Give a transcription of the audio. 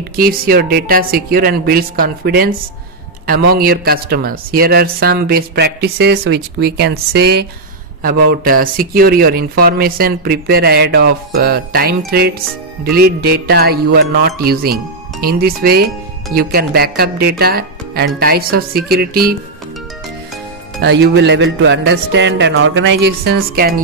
It keeps your data secure and builds confidence among your customers. Here are some best practices which we can say about secure your information, prepare ahead of time threats, delete data you are not using. In this way, you can back up data and types of security you will able to understand, and organizations can